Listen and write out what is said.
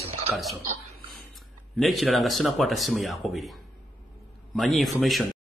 Kale, so n'ekirala, nga sinakwata simu yakubiri, manyi information.